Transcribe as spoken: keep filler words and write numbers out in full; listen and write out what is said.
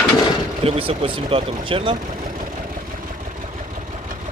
Trebuie să cosim toată lucerna.